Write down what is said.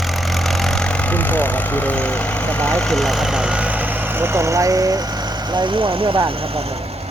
คุณพ่อก็สิได้สบายขึ้นแล้วครับบัดนี้ บ่ต้องไล่งัวเมือบ้านครับบัดนี้